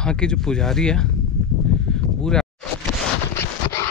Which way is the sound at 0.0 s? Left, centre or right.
Centre.